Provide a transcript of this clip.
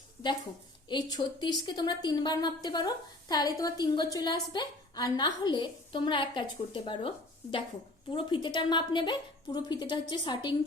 দেখো এই 36কে তোমরা তিনবার মাপতে পারো, তাহলে তোমার 3 গজ চলে আসবে। আর না হলে তোমরা এক কাজ করতে পারো, দেখো পুরো ফিতেটার মাপ নেবে, পুরো ফিতেটা হচ্ছে 60 ইঞ্চি।